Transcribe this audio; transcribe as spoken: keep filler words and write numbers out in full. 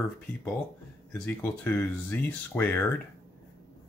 Of people is equal to z squared.